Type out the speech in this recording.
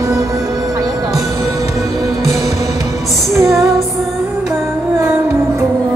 相思满。